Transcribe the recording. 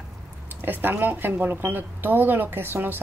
Estamos involucrando todo lo que son los